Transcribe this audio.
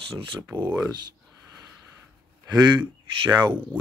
Arsenal supporters. Who shall